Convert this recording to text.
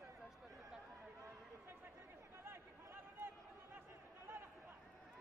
Zašto je to tako napravio?